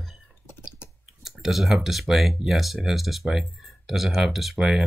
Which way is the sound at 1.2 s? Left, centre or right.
Centre.